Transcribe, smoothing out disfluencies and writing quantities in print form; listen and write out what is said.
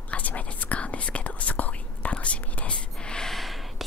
初めて使うんですけど、すごい楽しみです。